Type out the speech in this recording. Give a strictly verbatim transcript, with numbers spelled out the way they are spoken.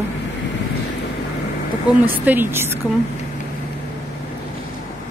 Таком историческом.